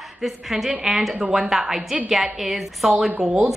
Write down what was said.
This pendant and the one that I did get is solid gold.